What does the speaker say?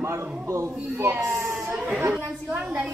Marble Iya. Perkawinan silang dari